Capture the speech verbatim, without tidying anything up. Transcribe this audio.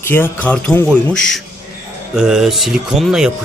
Ya karton koymuş. Ee, silikonla yapış.